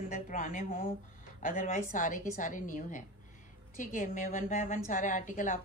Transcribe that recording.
अंदर पुराने हों, अदरवाइज सारे के सारे न्यू हैं। ठीक है, मैं one by one सारे आर्टिकल।